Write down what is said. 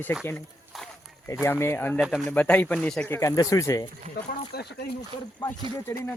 શકીએ નહીં, તેથી અમે અંદર તમને બતાવી પણ નહીં શકીએ કે અંદર શું છે. તો પણ હું કષ્ટ કરીને ઉપર પાંચ સીડીઓ ચડીને.